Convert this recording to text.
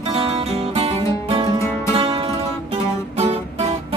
(no speech)